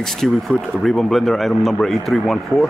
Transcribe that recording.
6 cubic foot ribbon blender, item number 8314.